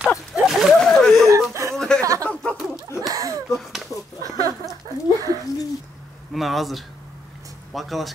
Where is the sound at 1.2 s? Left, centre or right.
Right.